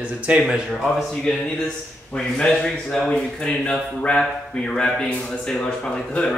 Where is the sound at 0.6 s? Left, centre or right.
Centre.